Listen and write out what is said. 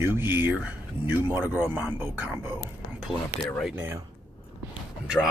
New year, new Mardi Gras Mambo combo. I'm pulling up there right now. I'm driving.